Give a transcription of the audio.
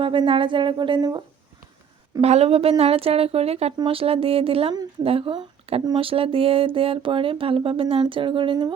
ভাবে নাড়াচাড়া করে নেব। ভালোভাবে নাড়াচাড়া করে কাঠ মশলা দিয়ে দিলাম। দেখো, কাঠ মশলা দিয়ে দেওয়ার পরে ভালোভাবে নাড়াচাড়া করে নেব।